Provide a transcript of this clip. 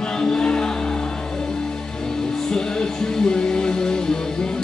My life in such a way that.